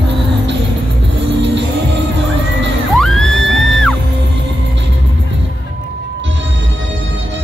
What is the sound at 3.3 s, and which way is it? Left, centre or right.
Music, right.